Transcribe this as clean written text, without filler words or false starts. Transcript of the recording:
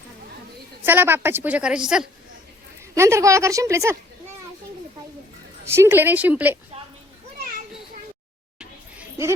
चला, बाप्पाची पूजा करायची, चल. नंतर गोळा कर शिंपले, चल. शिंकले नाही, शिंपले. दीदी.